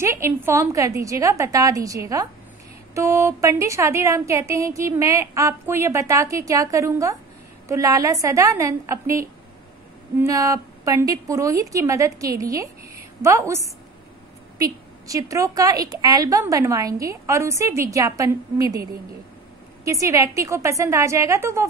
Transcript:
Inform कर दीजिएगा, बता दीजिएगा। तो पंडित शादीराम कहते हैं कि मैं आपको ये बता के क्या करूंगा। तो लाला सदानंद अपने पंडित पुरोहित की मदद के लिए वह उस चित्रों का एक एल्बम बनवाएंगे और उसे विज्ञापन में दे देंगे। किसी व्यक्ति को पसंद आ जाएगा तो वह